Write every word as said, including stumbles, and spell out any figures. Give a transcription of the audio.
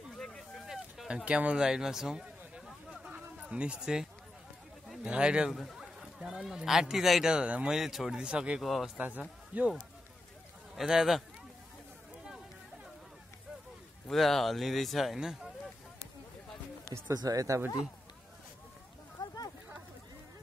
हामी क्यामल राइडमा छौँ। निश्चय राइडरको आरटी राइडरहरूलाई मैले छोडिदिइसकेको अवस्था छ। यो यता यता पुरा हल्लिँदैछ होइन, यस्तो छ यतापट्टि।